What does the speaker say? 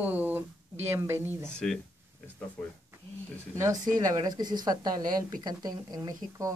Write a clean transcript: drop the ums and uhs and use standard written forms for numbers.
Bienvenida. Sí, esta fue. Sí. No, sí, la verdad es que sí es fatal, ¿eh? El picante en México.